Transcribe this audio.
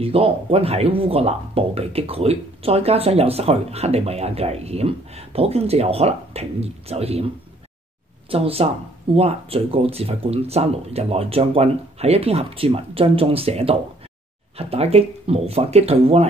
如果俄軍喺烏國南部被擊潰，再加上有失去克里米亞嘅危險，普京就有可能鋌而走險。周三，烏克蘭最高指揮官扎盧日內將軍喺一篇合著文章中寫道：核打擊無法擊退烏克蘭。